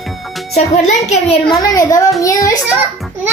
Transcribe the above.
¿Se acuerdan que a mi hermana le daba miedo esto? No.